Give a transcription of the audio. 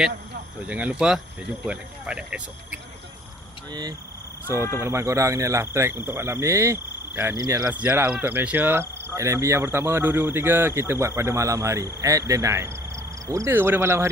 So jangan lupa, kita jumpa lagi pada esok. So untuk makluman korang, ini adalah track untuk malam ni. Dan ini adalah sejarah untuk Malaysia. LMB yang pertama 2003 kita buat pada malam hari, at the night. Kuda pada malam hari.